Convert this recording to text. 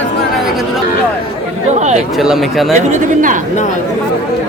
দেখছিলাম এখানে। না।